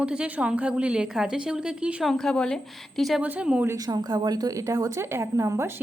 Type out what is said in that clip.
মধ্যে যে সংখ্যাগুলি লেখা আছে সেগুলিকে কি সংখ্যা বলে? টিচার বলছেন মৌলিক সংখ্যা বলে। তো এটা হচ্ছে 1 নাম্বার।